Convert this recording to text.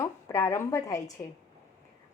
પ્રારંભ થાય છે.